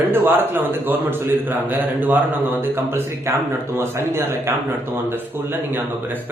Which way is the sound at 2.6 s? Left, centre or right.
Right.